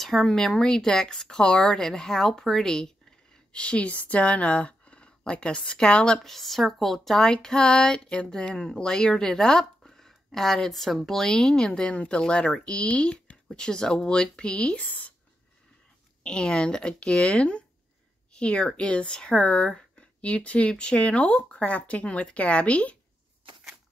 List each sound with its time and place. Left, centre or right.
0.0 s speech: centre
3.5 s speech: left
6.1 s speech: centre
7.4 s speech: centre
14.8 s speech: left
16.2 s speech: centre